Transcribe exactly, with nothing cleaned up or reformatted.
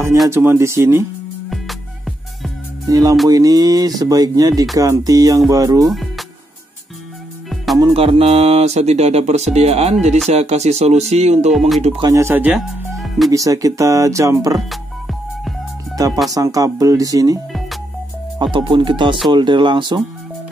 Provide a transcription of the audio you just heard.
Hanya cuma di sini. Ini lampu ini sebaiknya diganti yang baru. Namun karena saya tidak ada persediaan, jadi saya kasih solusi untuk menghidupkannya saja. Ini bisa kita jumper, kita pasang kabel di sini, ataupun kita solder langsung.